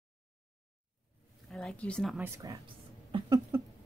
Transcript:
I like using up my scraps.